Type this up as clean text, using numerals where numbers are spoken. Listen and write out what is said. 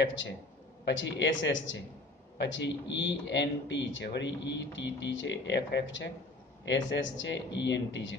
છે, પછી SS છે, પછી ENT છે, વળી ETT છે, FF છે, SS છે, ENT છે.